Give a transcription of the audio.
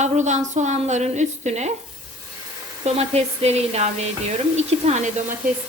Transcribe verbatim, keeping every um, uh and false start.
Kavrulan soğanların üstüne domatesleri ilave ediyorum. İki tane domates.